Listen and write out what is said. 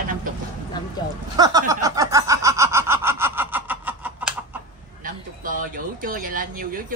50. 50. 50 tờ dữ chưa? Vậy là nhiều dữ chưa?